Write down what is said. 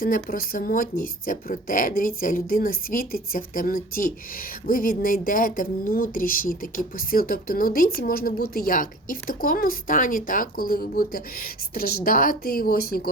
Це не про самотність, це про те, дивіться, людина світиться в темноті. Ви віднайдете внутрішній такий посил. Тобто наодинці можна бути як? І в такому стані, так, коли ви будете страждати, ось нікого.